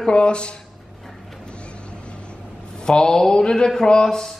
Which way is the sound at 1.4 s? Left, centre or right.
Left.